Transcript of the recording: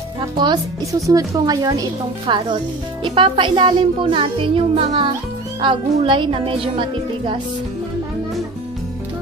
Tapos, isusunod ko ngayon itong carrot. Ipapailalim po natin yung mga gulay na medyo matitigas.